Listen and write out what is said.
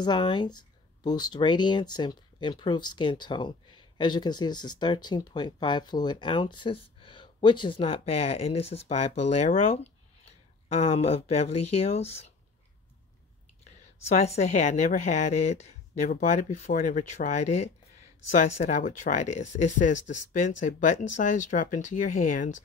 Designs, boost radiance, and improve skin tone. As you can see, this is 13.5 fluid ounces, which is not bad. And this is by Bolero of Beverly Hills. So I said, hey, I never had it, never bought it before, never tried it. So I said I would try this. It says dispense a button-sized drop into your hands.